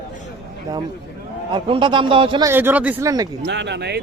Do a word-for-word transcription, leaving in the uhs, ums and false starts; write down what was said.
দাম। আর কোনটা দাম দেওয়া হয়েছিল? এই জোড়া দিছিলেন নাকি? না না না।